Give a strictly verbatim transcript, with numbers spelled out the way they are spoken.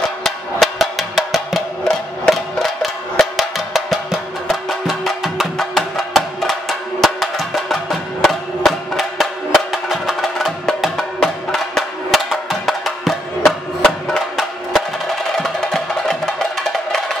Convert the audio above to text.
(no speech)